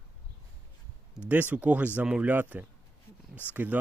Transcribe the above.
Десь у когось замовляти, скидати.